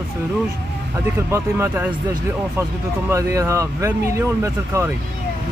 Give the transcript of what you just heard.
Feu rouge. هذيك ال bâtiment تاع الزجاج اللي en face قلت لكم راه دايرها 20 مليون mètre carré.